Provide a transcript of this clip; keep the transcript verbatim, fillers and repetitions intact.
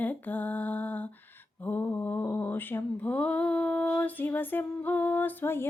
భో శంభో శివ శంభో స్వయం.